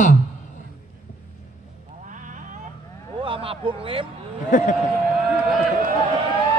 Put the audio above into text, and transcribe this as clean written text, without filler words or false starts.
Wah, mabuk lem.